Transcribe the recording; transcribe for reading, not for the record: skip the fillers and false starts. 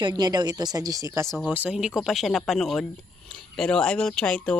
Nga daw ito sa Jessica Soho. So hindi ko pa siya napanood. Pero I will try to.